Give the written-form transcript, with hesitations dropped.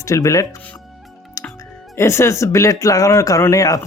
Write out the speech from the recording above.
Steel billet. SS billet লাগানোর কারণে।